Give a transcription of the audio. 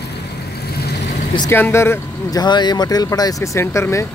इसके अंदर जहाँ ये मटेरियल पड़ा है इसके सेंटर में।